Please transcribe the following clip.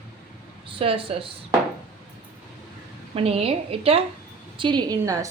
Soya sauce, মানে এটা chilli না।